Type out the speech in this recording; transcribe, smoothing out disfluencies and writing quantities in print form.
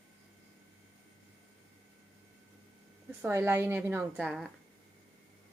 ซอยไหล่แหน่พี่น้องจ๋า